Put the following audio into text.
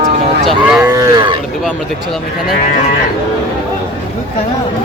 হচ্ছে আমরা করে দেবো। আমরা দেখছিলাম এখানে।